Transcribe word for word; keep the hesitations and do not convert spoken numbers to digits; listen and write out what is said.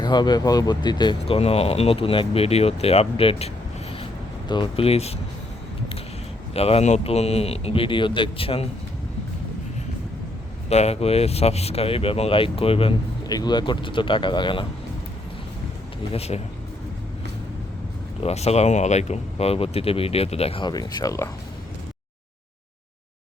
হবে পরবর্তীতে কোনো নতুন এক ভিডিওতে আপডেট। তো প্লিজ যারা নতুন ভিডিও দেখছেন দয়া করে সাবস্ক্রাইব এবং লাইক করবেন। এগুলো করতে তো টাকা লাগে না, ঠিক আছে? তো আসসালামু আলাইকুম, পরবর্তীতে ভিডিওতে দেখা হবে ইনশাআল্লাহ।